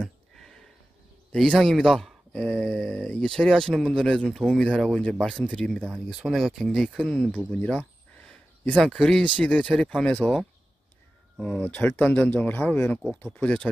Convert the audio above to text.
네, 이상입니다. 이게 체리 하시는 분들의 좀 도움이 되라고 이제 말씀드립니다. 이게 손해가 굉장히 큰 부분이라. 이상 그린시드 체리팜에서 절단 전정을 하루에는 꼭 도포제 처리.